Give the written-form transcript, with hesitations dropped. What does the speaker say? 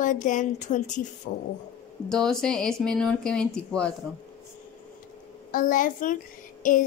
Than 24. 12 es menor que 24. 11 is.